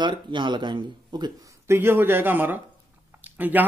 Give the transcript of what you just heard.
Arc यहां लगाएंगे। Okay, तो ये हो जाएगा हमारा। यहां।